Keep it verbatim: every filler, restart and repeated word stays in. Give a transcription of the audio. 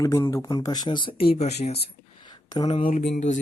বিন্দু কোন পাশে আছে? এই পাশে আছে। তার মানে মূল বিন্দু।